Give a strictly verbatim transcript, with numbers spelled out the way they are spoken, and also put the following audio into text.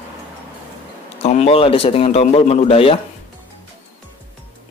Tombol, ada settingan tombol menu daya.